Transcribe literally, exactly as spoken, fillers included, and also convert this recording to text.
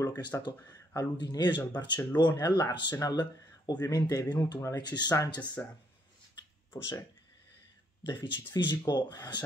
Quello che è stato all'Udinese, al Barcellona, all'Arsenal. Ovviamente è venuto un Alexis Sanchez, forse deficit fisico.